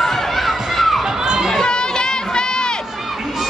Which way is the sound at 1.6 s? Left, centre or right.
Left.